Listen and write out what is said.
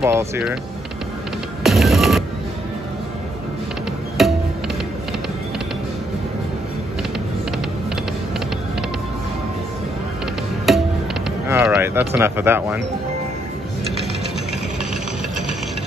Balls here. All right, that's enough of that one.